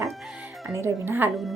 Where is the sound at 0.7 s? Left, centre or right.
Right.